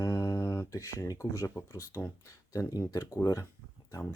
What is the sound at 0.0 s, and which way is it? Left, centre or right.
Speech, left.